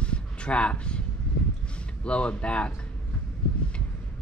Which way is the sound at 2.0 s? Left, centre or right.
Left.